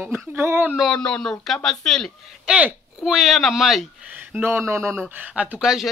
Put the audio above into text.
Non, non, non, non, Kabasele e kweya na mai. Non, non, non, non. En tout cas, je.